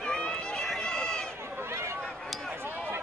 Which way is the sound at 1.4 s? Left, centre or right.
Right.